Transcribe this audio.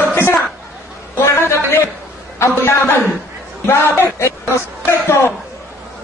¿Por qué será? Gobernante va a tener autoridad moral y va a haber el respeto.